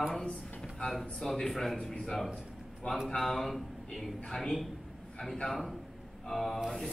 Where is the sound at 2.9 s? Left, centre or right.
Left.